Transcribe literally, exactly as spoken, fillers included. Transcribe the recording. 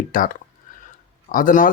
விட்டார். அதனால்.